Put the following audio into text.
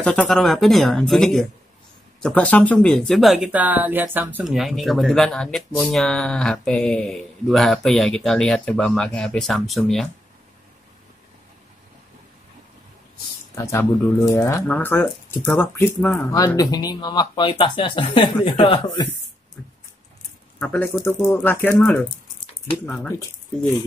Cocok karo HP ini ya, Infinix ya. Coba Samsung piye? Coba kita lihat Samsung ya. Ini kebetulan Anit punya HP, dua HP ya. Kita lihat coba pakai HP Samsung ya. Kita cabut dulu ya. Malah kayak di bawah blitz mah. Waduh, ini mama kualitasnya. Apa lek tuku lagian mah lho. Blitz malah. Piye iki?